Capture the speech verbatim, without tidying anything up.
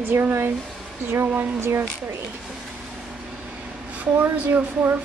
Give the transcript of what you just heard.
Zero nine zero one zero three. Four zero four.